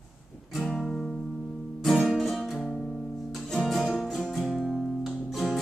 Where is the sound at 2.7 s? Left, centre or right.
Centre.